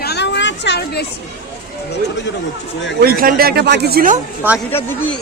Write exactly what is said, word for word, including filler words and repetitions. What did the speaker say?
ওইখানটা একটা পাখি ছিল, পাখিটা দেখি।